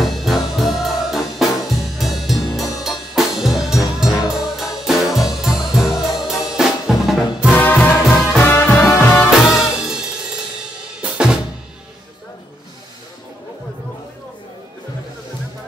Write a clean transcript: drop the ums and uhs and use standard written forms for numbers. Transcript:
(no speech)